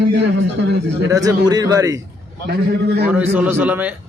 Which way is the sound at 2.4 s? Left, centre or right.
Right.